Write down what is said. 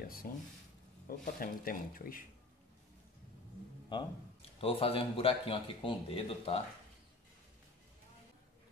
Assim. Opa, tem muito, ixi. Ó. Então, vou fazer um buraquinho aqui com o dedo, tá?